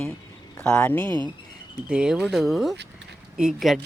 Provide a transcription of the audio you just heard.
కానీ దేవుడు ఈ గడ్డి.